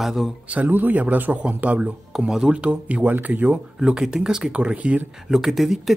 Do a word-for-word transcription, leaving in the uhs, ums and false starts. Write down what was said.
Saludo y abrazo a Juan Pablo, como adulto, igual que yo, lo que tengas que corregir, lo que te dicte.